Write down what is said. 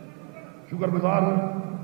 शुक्रगुजार हूँ।